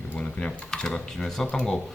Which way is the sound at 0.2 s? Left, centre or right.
Left.